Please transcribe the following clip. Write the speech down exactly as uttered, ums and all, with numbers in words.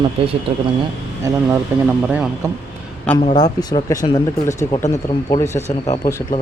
நான் பேசிகிட்டு இருக்கிறேங்க. எல்லாம் நல்லா இருப்பீங்க நம்புகிறேன். வணக்கம். நம்மளோட office location Dindigul district Oddanchatram police ஸ்டேஷனுக்கு ஆப்போசிட்டில்.